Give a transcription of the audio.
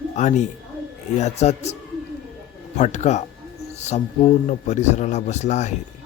आणि याचाच फटका संपूर्ण परिसराला बसला आहे.